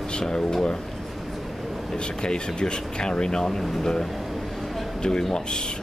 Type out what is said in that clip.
So it's a case of just carrying on and doing what's